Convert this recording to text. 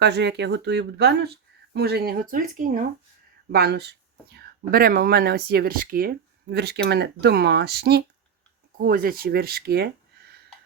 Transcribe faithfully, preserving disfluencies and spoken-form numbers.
Кажу, як я готую банош. Може, й не гуцульський, але банош. Беремо, в мене ось є вершки. Вершки в мене домашні, козячі вершки.